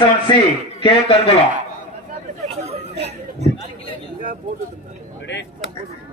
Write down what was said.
C K Karungulam.